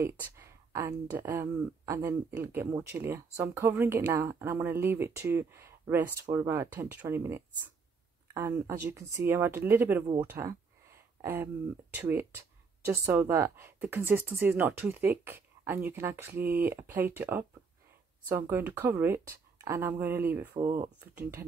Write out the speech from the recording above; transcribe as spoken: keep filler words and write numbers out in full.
And um, and then it'll get more chillier. So I'm covering it now, and I'm going to leave it to rest for about ten to twenty minutes. And as you can see, I've added a little bit of water um, to it, just so that the consistency is not too thick and you can actually plate it up. So I'm going to cover it and I'm going to leave it for fifteen to ten.